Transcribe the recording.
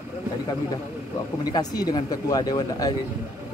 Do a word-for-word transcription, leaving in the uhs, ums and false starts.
Tadi kami sudah komunikasi dengan Ketua Dewan eh,